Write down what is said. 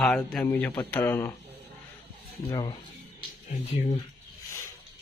હાલ ત્યાં બીજો પથ્થરોનો. જો. જીવ.